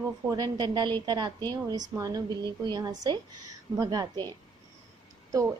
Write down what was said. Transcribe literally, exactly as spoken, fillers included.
वो फ़ौरन डंडा लेकर आते हैं और इस मानो बिल्ली को यहाँ से भगाते हैं। तो।